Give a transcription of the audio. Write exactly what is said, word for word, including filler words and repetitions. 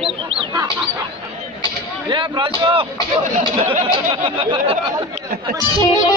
Yeah, Brajo.